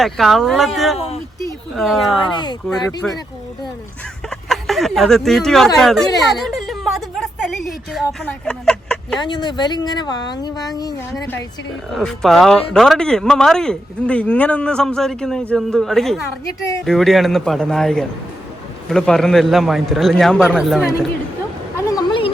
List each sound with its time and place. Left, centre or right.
0.0 s a man's voice: centre
0.9 s speech: left
1.7 s a man's voice: centre
2.1 s speech: centre
2.6 s a man's voice: centre
4.3 s speech: centre
6.3 s a sound: centre
9.1 s speech: centre
11.9 s a man's voice: centre
21.8 s vehicle: centre